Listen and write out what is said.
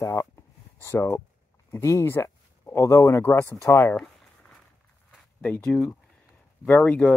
Out. So these, although an aggressive tire, they do very good.